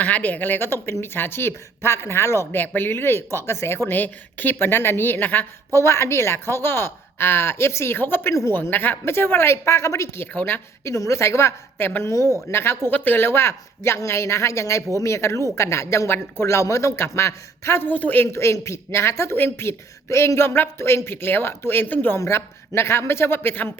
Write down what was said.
หาแดกอะไรก็ต้องเป็นมิจฉาชีพ พากันหาหลอกแดกไปเรื่อยๆเกาะกระแสคนไหนคลิปอันนั้นอันนี้นะคะ เพราะว่าอันนี้แหละเขาก็FC เขาก็เป็นห่วงนะคะ ไม่ใช่ว่าอะไรป้าก็ไม่ได้เกลียดเขานะไอ้หนุ่มรถไถก็ว่าแต่มันโง่นะคะครูก็เตือนแล้วว่ายังไงนะฮะยังไงผัวเมียกันลูกกันอะยังวันคนเราไม่ต้องกลับมา ถ้าตัวเองผิดนะคะถ้าตัวเองผิด ตัวเองยอมรับตัวเองผิดแล้วอะตัวเองต้องยอมรับนะคะ ไม่ใช่ว่าไปทำ